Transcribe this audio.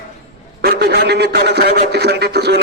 परंतु ह्या निमित्तानं साहेबांची संधी सोनं.